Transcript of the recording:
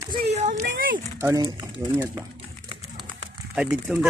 Ano yun ba? Ay dito.